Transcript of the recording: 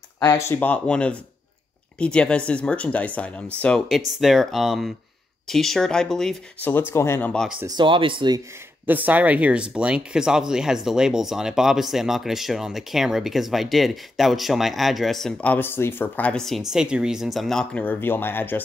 I actually bought one of PTFS's merchandise items. So it's their t-shirt, I believe. So let's go ahead and unbox this. So obviously, the side right here is blank because obviously it has the labels on it, but obviously I'm not going to show it on the camera because if I did, that would show my address, and obviously for privacy and safety reasons, I'm not going to reveal my address.